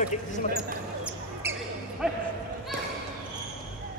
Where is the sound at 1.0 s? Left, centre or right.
Centre.